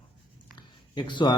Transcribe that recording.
X1.